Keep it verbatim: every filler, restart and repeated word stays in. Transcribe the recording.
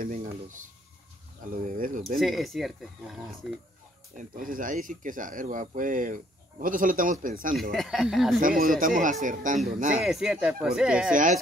Venden a los, a los bebés, los venden. Sí, es cierto. Ajá, sí. Entonces ahí sí que saber, va, pues nosotros solo estamos pensando, ¿va? Estamos, no estamos sí. acertando nada. Sí, es cierto, pues sí. Porque se ha